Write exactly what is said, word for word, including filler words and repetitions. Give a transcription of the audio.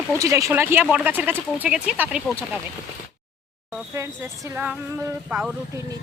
পৌঁছে যাই, শোলাকিয়া বটগাছের কাছে পৌঁছে গেছি, তাড়াতাড়ি পৌঁছাতে হবে। ফ্রেন্ডস, এসেছিলাম পাউরুটি।